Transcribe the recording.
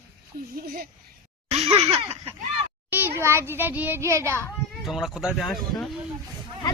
তোমরা কোথায় থেকে আসছো?